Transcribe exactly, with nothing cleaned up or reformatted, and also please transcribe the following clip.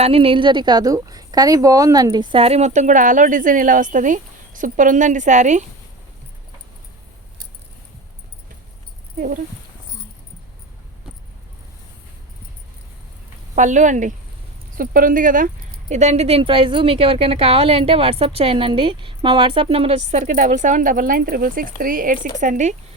కానీ నీళ్ళు జరి కాదు, కానీ బాగుందండి. శారీ మొత్తం కూడా all over design ఇలా వస్తుంది. సూపర్ ఉందండి శారీ. ఎవరు పళ్ళు అండి, సూపర్ ఉంది కదా. ఇదండి దీని ప్రైజు. మీకు ఎవరికైనా కావాలి అంటే వాట్సాప్ చేయండి. మా వాట్సాప్ నెంబర్ వచ్చేసరికి double seven double nine triple six three eight six అండి.